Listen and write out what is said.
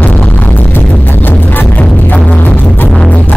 (no speech)